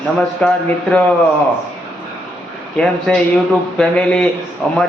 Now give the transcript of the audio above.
નમસ્કાર મિત્રો, કેમ છે યુટ્યુબ ફેમિલી? અમારી.